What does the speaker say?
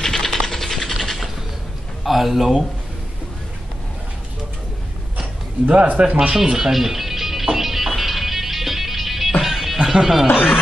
Алло. Да, ставь машину, заходи.